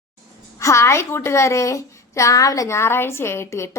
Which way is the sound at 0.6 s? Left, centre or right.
Left.